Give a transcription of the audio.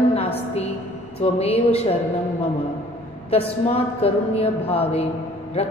नास्ति त्वमेव शरणं मम, तस्मात् कारुण्यभावेन।